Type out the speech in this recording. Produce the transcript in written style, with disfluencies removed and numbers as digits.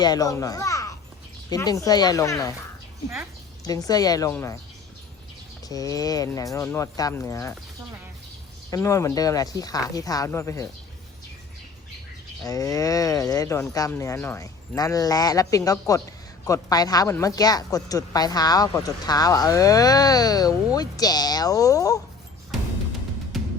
ยายลงหน่อย ปินดึงเสื้อยายลงหน่อย ดึงเสื้อยายลงหน่อย โอเคเนี่ยนวดกล้ามเนื้อ ตรงไหนอะ ก็นวดเหมือนเดิมแหละที่ขาที่เท้านวดไปเถอะ เออ จะได้โดนกล้ามเนื้อหน่อย นั่นแหละ แล้วปินก็กดปลายเท้าเหมือนเมื่อกี้ กดจุดปลายเท้าอะกดจุดเท้าอ่ะ เอออุ้ยแจ๋ว